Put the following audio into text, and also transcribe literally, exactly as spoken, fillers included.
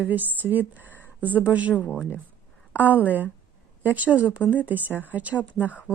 Весь світ збожеволів. Але якщо зупинитися хоча б на хвилину.